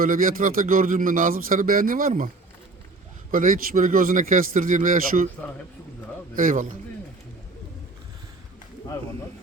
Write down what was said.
Böyle bir etrafta gördüğün mü Nazım, seni beğendiğin var mı? Böyle hiç böyle gözüne kestirdiğin veya şu. Kuşların hepsi güzel abi. Eyvallah. Hayvanlar.